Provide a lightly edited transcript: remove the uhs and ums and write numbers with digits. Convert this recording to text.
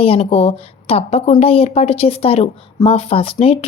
అనుకో తప్పకుండా ఏర్పాటు చేస్తారు. మా ఫస్ట్ నైట్.